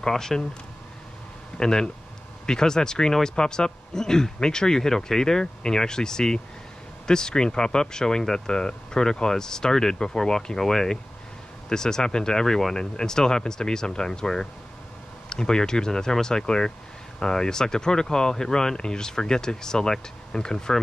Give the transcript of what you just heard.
Caution. And then because that screen always pops up, make sure you hit OK there, and you actually see this screen pop up showing that the protocol has started before walking away. This has happened to everyone and still happens to me sometimes, where you put your tubes in the thermocycler, you select a protocol, hit run, and you just forget to select and confirm.